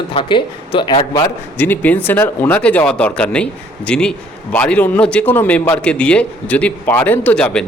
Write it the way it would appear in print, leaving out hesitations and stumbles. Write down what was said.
থাকে তো একবার যিনি পেনশনার ওনাকে যাওয়ার দরকার নেই, যিনি বাড়ির অন্য যে কোনো মেম্বারকে দিয়ে যদি পারেন তো যাবেন।